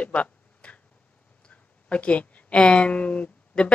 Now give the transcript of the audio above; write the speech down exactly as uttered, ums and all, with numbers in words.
Bark. Okay, and the